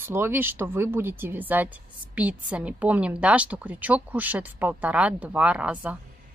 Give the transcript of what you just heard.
Условии, что вы будете вязать спицами. Помним, да, что крючок кушает в 1,5-2 раза.